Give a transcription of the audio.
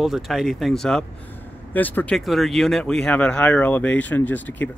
To tidy things up. This particular unit we have at higher elevation just to keep it